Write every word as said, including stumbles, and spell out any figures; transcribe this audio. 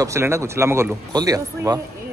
से लेना कुछ, ला मैं खोलूँ, खोल दिया, वाह।